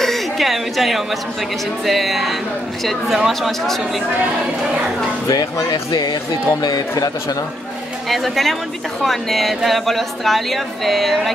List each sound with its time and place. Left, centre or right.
0.0 s a sound: centre
1.9 s speech: centre
5.3 s speech: left
8.1 s speech: centre